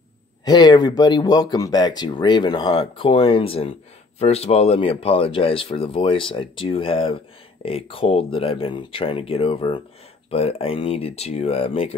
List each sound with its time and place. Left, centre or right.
0.5 s speech: centre